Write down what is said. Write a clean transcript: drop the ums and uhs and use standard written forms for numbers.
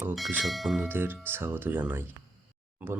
ও কৃষক বন্ধুদের স্বাগত জানাই।